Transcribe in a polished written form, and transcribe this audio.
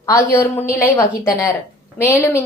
ஆகியோர் முன்னிலை வகித்தனர். மேலும்.